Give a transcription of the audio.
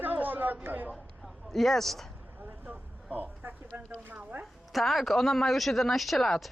Jest. O. Takie będą małe? Tak, ona ma już 11 lat.